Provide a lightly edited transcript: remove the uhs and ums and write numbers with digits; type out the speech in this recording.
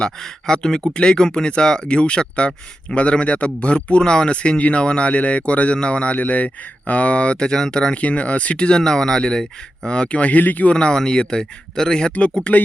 हा तुम्ही कुठल्याही कंपनीचा घेऊ शकता. बाजारामध्ये आता भरपूर नावानं, सेंजी नावानं आलेलं आहे, कोराजन नावानं आलेलं आहे, त्याच्यानंतर आणखीन सिटीजन नावानं आलेलं आहे किंवा हेलिक्युअर नावानं येत आहे. तर ह्यातलं कुठलंही.